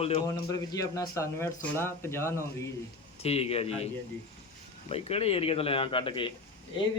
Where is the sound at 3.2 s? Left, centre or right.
Left.